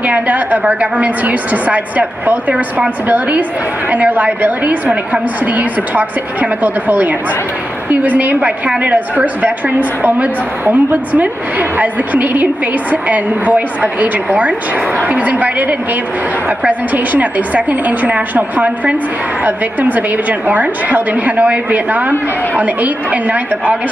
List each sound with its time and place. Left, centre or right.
0.0 s a woman's voice: right